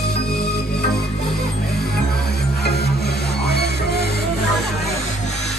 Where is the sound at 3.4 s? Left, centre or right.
Left.